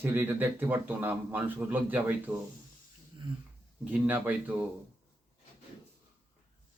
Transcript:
এটা দেখতে পারতো না, মানুষ লজ্জা পাইতো, ঘৃণা পাইতো।